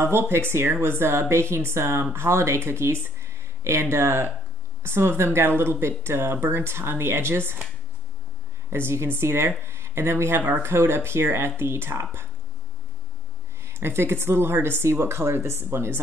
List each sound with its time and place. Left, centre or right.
0.0 s speech: right
8.6 s speech: right
13.7 s speech: right